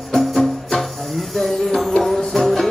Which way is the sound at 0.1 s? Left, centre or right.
Centre.